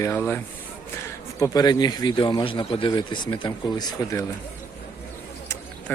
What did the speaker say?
Але в попередніх відео можна подивитись, ми там колись ходили.